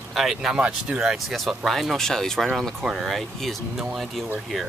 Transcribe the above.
Alright, not much. Dude, alright, so guess what? Ryan Noshell, he's right around the corner, right? He has no idea we're here.